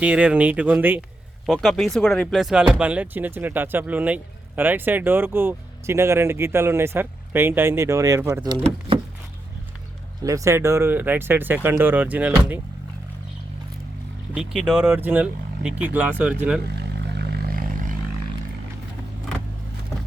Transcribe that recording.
Interior నీట్గా ఉంది. ఒక్క పీసు కూడా రిప్లేస్ కాలే బండ్లే. చిన్న చిన్న టచ్అప్లు ఉన్నాయి. రైట్ సైడ్ డోర్కు చిన్నగా రెండు గీతాలు ఉన్నాయి సార్. పెయింట్ అయింది, డోర్ ఏర్పడుతుంది. Left side door, right side second door original ఉంది. Dickey door original, dickey glass original.